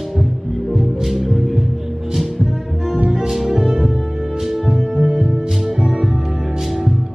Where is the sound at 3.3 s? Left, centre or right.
Centre.